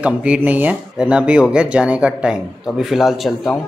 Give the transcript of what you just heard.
Complete नहीं है। Then अभी हो गया जाने का टाइम, तो अभी फ़िलहाल चलता हूँ।